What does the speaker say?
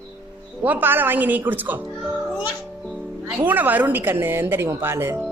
உன் பாலை வாங்கி நீ குடிச்சுக்கோ. பூனை வருண்டி கண்ணு, எந்தடி உன் பால்.